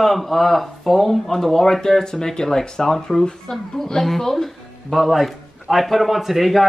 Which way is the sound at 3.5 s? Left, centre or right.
Left.